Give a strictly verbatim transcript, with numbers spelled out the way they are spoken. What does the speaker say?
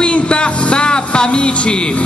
Quinta tappa, amici.